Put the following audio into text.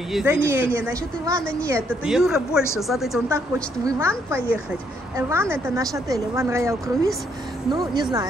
Ездили. Да не, насчет Ивана нет. Это нет? Юра больше. Смотрите, он так хочет в Иван поехать. Иван — это наш отель, Иван Роял Круиз. Ну, не знаю.